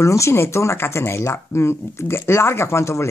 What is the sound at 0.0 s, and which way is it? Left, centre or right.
Speech, left.